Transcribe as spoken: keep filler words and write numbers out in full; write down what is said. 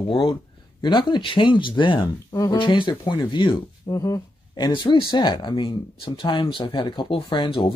World, you're not going to change them or change their point of view. And it's really sad. I mean, sometimes I've had a couple of friends over.